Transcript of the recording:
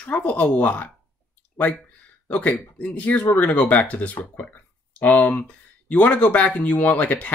Travel a lot. Like, okay, here's where we're going to go back to this real quick. You want to go back and you want like a